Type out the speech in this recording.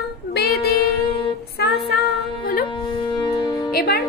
বেদে সা সা হলো। এবার।